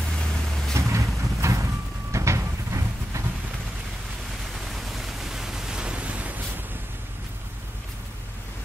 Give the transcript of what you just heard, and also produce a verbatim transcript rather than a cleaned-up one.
(no speech)